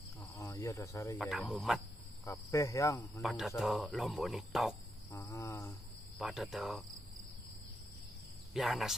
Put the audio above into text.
Heeh, iya dasare iya. Pada mumet. Kabeh yang pada do lomboni tok. Heeh. Pada do ya ana.